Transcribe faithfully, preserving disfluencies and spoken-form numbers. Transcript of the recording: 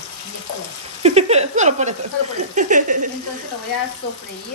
Y es todo. Solo por eso. Solo por eso. Entonces lo voy a sofreír.